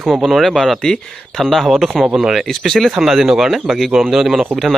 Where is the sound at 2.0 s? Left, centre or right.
Centre.